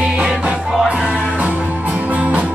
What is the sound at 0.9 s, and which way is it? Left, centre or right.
Music, right.